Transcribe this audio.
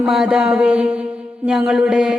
മാതാവേ, ഞങ്ങളുടെ